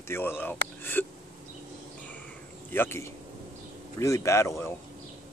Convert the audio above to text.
The oil out. Yucky. Really bad oil.